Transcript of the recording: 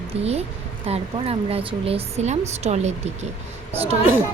দিয়ে তারপর আমরা চলে এসেছিলাম স্টলের দিকে। স্টল।